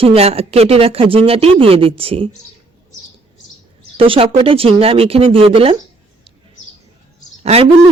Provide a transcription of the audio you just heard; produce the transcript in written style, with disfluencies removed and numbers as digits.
কেটে রাখা ঝিঙ্গাটি দিয়ে দিচ্ছি। তো সবকটা ঝিঙ্গা আমি এখানে দিয়ে দিলাম। আর বন্ধু।